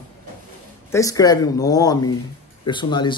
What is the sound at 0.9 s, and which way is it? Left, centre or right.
Speech, centre.